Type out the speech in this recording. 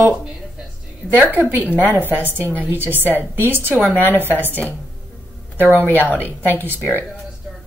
There could be manifesting, he just said. These two are manifesting their own reality. Thank you, Spirit.